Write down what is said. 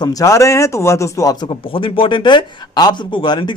समझा रहे हैं, तो वह दोस्तों आप सबका बहुत इंपॉर्टेंट है। आप सबको गारंटी।